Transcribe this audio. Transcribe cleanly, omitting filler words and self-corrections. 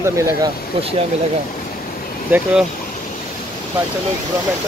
मिलेगा, खुशियाँ मिलेगा। देख रहे हो बच्चा लोग।